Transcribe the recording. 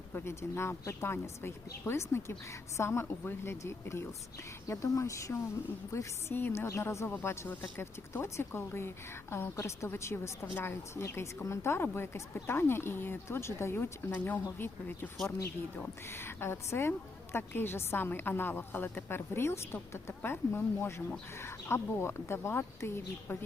Відповіді на питання своїх підписників саме у вигляді Reels. Я думаю, що ви всі неодноразово бачили таке в Тіктоці, коли користувачі виставляють якийсь коментар або якесь питання і тут же дають на нього відповідь у формі відео. Це такий же самий аналог, але тепер в Reels, тобто тепер ми можемо або давати відповідь.